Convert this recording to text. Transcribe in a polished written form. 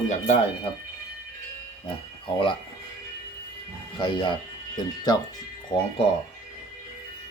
อยากได้นะครับ นะเอาละ ใครอยากเป็นเจ้าของก็